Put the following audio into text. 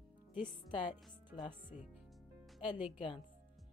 This style is classic, elegant.